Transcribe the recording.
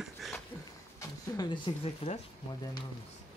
Şöyle çeksek biraz modern oluruz.